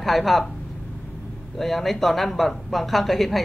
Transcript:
ຖ່າຍພາບ. ຕົວຢ່າງໃນຕອນນັ້ນ ບາງຄັ້ງກໍເຮັດໃຫ້